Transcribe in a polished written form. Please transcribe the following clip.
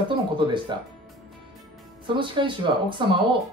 とのことでした。その歯科医師は奥様を